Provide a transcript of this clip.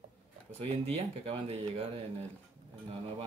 Pues hoy en día, que acaban de llegar en la nueva.